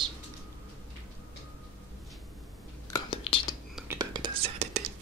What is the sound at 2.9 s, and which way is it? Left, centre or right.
Whispering, centre.